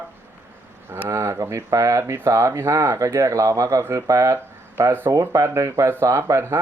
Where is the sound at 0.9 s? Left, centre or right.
Right.